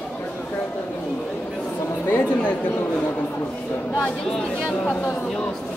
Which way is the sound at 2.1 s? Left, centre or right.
Left.